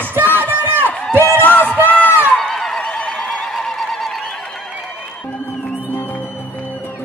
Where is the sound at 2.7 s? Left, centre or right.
Left.